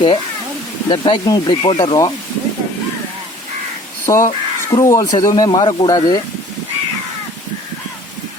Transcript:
இந்த பேக்கிங் இப்படி போட்டுடுறோம். So screw holes எதுவுமே மாறக்கூடாது.